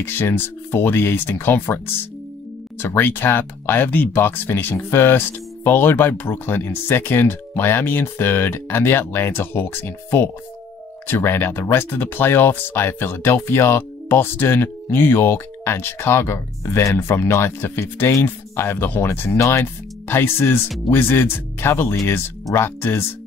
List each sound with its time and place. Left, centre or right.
0.0 s speech: left